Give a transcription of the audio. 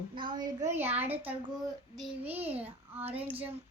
ನಾವೀಗ ಎರಡು ತಗೋದೀವಿ ಆರೆಂಜ್.